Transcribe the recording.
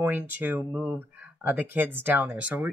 Going to move the kids down there. So